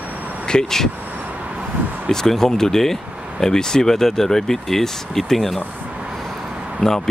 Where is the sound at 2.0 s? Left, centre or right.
Centre.